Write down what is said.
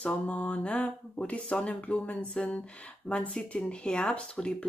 Sommer, ne, wo die Sonnenblumen sind. Man sieht den Herbst, wo die